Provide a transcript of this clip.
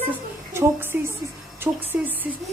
Çok sessiz, çok sessiz.